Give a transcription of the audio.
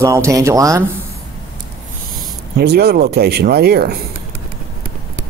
Horizontal tangent line. Here's the other location right here.